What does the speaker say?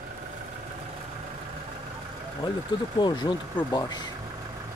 Olha todo o conjunto por baixo.